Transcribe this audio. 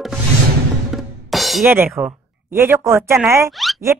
ये देखो, ये जो क्वेश्चन है ये।